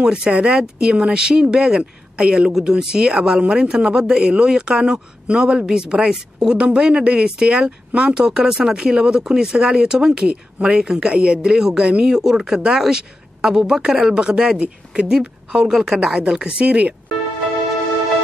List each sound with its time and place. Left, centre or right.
0.0 s speech: right